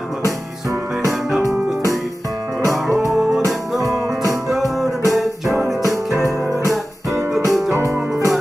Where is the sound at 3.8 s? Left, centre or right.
Right.